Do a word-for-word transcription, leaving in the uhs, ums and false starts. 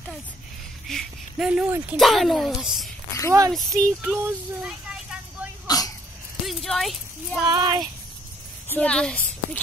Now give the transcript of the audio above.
No, no one can Thanos. One see closer. Bye guys, I'm going home. You enjoy. Bye. So Yeah. this.